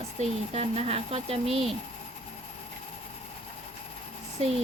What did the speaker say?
4กันนะคะ ก็จะมี 4